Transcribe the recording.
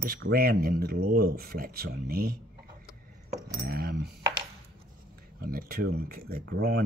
Just ground them little oil flats on there. On the tool, the grind.